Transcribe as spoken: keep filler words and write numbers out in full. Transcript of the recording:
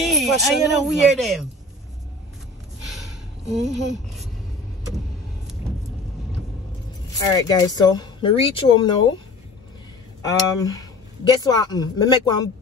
And you don't wear them. Mm-hmm. All right, guys, so I reach home now. Um, guess what happened? I make one.